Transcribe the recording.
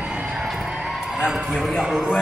Madame qui regarde au loin.